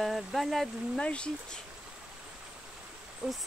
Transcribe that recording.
Balade magique au